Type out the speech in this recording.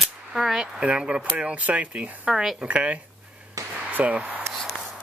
Alright. And I'm going to put it on safety. Alright. Okay? So.